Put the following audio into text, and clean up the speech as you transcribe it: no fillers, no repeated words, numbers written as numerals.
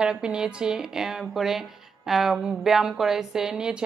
Therapy নিয়েছি, পরে ব্যায়াম করাইছে, নিয়েছি।